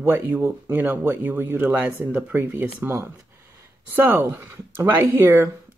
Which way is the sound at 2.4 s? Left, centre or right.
Right.